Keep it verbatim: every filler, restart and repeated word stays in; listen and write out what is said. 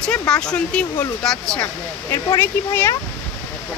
বাসন্তী হলুদ। আচ্ছা, এরপরে কি ভাইয়া?